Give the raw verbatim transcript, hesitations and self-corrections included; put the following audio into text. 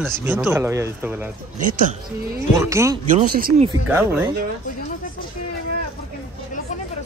Nacimiento. Yo nunca lo había visto, ¿verdad? Neta. Sí. ¿Por qué? Yo no sé el significado, ¿eh? Pues yo no sé por qué, por qué, por qué lo ponen, pero